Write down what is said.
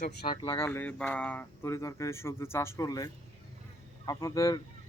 সব শাক লাগালে বা তরি তরকারি সবজি চাষ করলে আপনাদের।